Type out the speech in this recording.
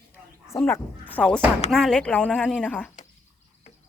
สำหรับเสาสักหน้าเล็กเรานะคะนี่นะคะ